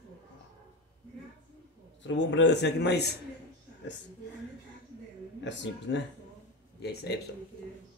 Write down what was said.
Sobrou um pedacinho aqui, mas é simples, né? E é isso aí, pessoal.